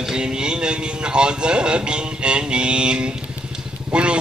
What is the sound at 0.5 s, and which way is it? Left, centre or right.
Speech, right.